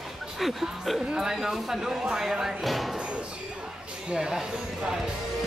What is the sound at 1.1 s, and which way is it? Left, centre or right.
Speech, centre.